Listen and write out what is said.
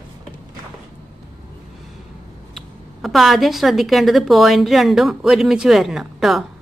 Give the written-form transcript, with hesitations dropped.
അപ്പോൾ ആദ്യം ശ്രദ്ധിക്കേണ്ടത് പോയിന്റ് രണ്ടും ഒരുമിച്ച് വരണം കേട്ടോ.